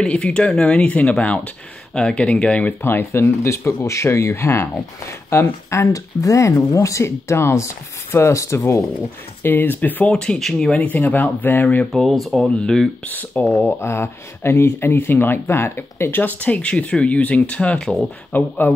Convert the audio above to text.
If you don't know anything about getting going with Python, this book will show you how. And then what it does first of all is, before teaching you anything about variables or loops or anything like that, it just takes you through using Turtle, a